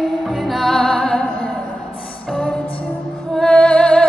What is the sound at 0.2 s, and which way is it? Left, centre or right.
Music, centre.